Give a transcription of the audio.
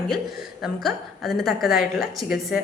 നമുക്ക് അതിന് തക്കതായിട്ടുള്ള ചികിത്സ.